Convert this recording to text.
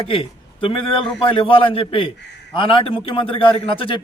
9,000 రూపాయలు ఇవ్వాలని చెప్పి ఆనాటి ముఖ్యమంత్రి గారికి నచ్చజెప్పి.